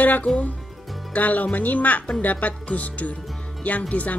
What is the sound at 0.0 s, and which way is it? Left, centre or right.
A woman's voice, left.